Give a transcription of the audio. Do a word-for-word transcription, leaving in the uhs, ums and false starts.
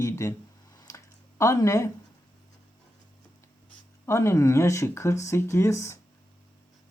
Idi. Anne annenin yaşı kırk sekiz.